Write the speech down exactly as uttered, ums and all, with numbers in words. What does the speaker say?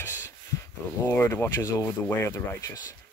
For the Lord watches over the way of the righteous.